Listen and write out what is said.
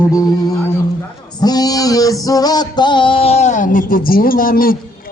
Shri యేసువార్త Nithya జీవమి.